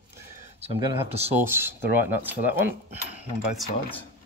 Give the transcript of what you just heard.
So I'm going to have to source the right nuts for that one on both sides.